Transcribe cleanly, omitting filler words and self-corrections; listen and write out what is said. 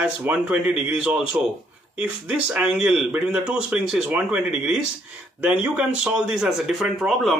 As 120 degrees also. If this angle between the two springs is 120 degrees, then you can solve this as a different problem.